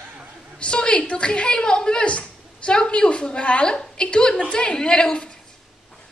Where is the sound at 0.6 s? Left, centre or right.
Left.